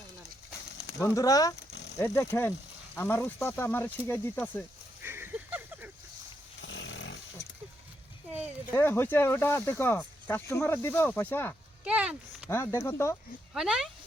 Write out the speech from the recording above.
বন্ধুরা, এই দেখেন আমার উস্তাদ আমার শিখাই দিতেছে। এ হইছে ওটা দেখো, কাস্টমার দিব পয়সা। কেন? হ্যাঁ, দেখো তো। হয় নাই।